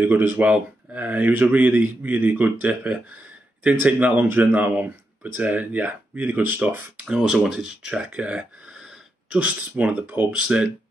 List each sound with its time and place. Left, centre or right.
0.0 s speech: right
7.1 s speech: centre
8.7 s sniff: centre
9.3 s speech: centre